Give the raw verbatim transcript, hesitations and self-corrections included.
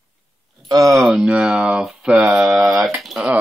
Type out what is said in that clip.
Oh no, fuck. Oh.